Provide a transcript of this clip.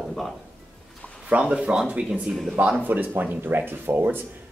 The bottom. From the front, we can see that the bottom foot is pointing directly forwards.